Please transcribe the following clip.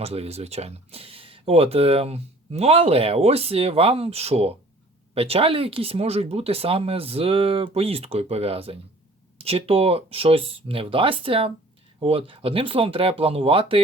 Можливість, звичайно. От, ну але ось вам що? Печалі якісь можуть бути саме з поїздкою пов'язані. Чи то щось не вдасться. От. Одним словом, треба планувати.